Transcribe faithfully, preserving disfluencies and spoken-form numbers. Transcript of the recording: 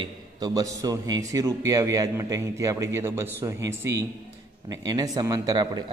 તો બસો એંસી રૂપિયા વ્યાજ માટે અહીંથી આપણે જઈએ તો બસો એંસી અને એને સમાંતર આપણે.